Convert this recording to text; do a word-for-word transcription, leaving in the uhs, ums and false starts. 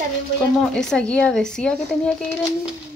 Como esa guía decía que tenía que ir en...